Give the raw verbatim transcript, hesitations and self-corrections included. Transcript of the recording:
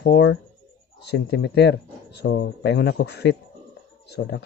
four centimeter. So paingon ako feet. So.